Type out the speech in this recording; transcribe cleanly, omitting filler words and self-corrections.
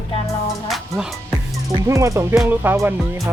การลองครับ ผมเพิ่งมาส่งเครื่องลูกค้าวันนี้ครับ